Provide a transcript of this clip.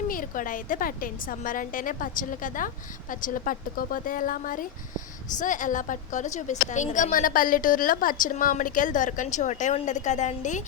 మీరు కూడా అయితే పట్టేయండి. సమ్మర్ అంటేనే పచ్చళ్ళు కదా, పచ్చళ్ళు పట్టుకోపోతే ఎలా మరి? సో ఎలా పట్టుకోవాలో చూపిస్తాను. ఇంకా మన పల్లెటూరులో పచ్చడి మామిడికాయలు దొరకని చోటే ఉండదు కదండి.